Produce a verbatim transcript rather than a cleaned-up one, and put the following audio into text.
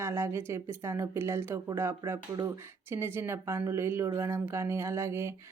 అలాగే చేపిస్తాను పిల్లలతో కూడా అప్పుడప్పుడు చిన్న చిన్న పనులు, ఇల్లు ఊడవడం కానీ అలాగే.